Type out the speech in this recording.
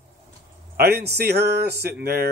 I didn't see her sitting there.